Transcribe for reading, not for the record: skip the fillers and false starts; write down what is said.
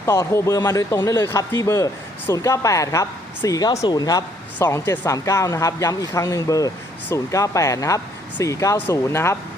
ต่อโทรเบอร์มาโดยตรงได้เลยครับที่เบอร์ 098 ครับ 490 ครับ 2739 นะครับ ย้ำอีกครั้งหนึ่งเบอร์ 098 นะครับ 490 นะครับ